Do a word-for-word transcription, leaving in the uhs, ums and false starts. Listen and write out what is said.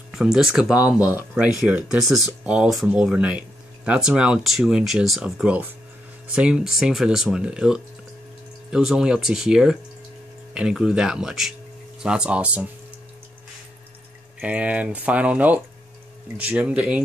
From this Cabomba right here, this is all from overnight. That's around two inches of growth. Same, same for this one. It, it was only up to here, and it grew that much. So that's awesome. And final note, Jim the Angel.